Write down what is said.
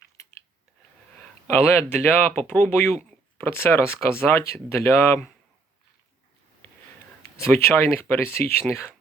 Але попробую про це розказати для звичайних пересічних.